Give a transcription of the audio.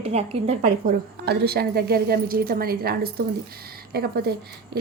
కిందకి పడిపోరు. అదృష్టానికి దగ్గరగా మీ జీవితం అనేది రాణిస్తూ ఉంది. లేకపోతే.